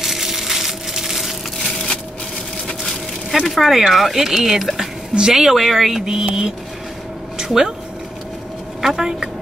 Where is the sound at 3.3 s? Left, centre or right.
Centre.